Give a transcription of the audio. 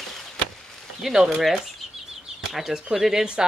You know the rest. I just put it inside.